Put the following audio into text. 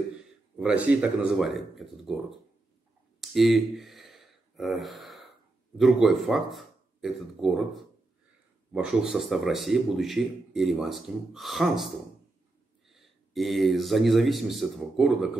В России так и называли этот город. И другой факт, этот город вошел в состав России, будучи Ереванским ханством. И за независимость этого города